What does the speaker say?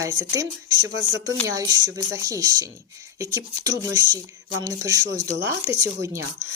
Тим, що вас запевняють, що ви захищені. Які б труднощі вам не прийшлось долати цього дня,